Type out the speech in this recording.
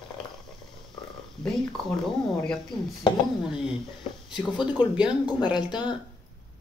Bel colore, attenzione! Si confonde col bianco, ma in realtà.